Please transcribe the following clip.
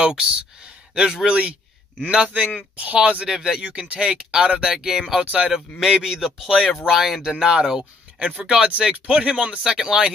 Folks, there's really nothing positive that you can take out of that game outside of maybe the play of Ryan Donato. And for God's sakes, put him on the second line.